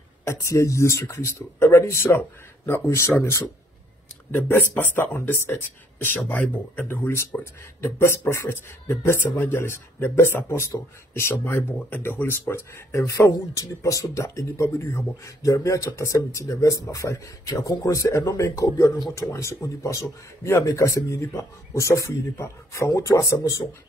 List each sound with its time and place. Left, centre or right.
0.3 s speech: left